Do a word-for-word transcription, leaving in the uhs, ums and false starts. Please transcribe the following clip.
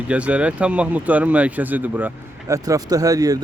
Gəzərək tam Mahmudların mərkəzidir bura. Ətrafda hər yerdə.